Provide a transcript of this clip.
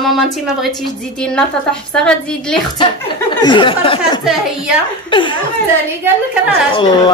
ماما انت ما بغيتيش تزيدي لنا تاتا حفصة غتزيد لي أختي. فرحه حتى هي ثاني قال لك راه.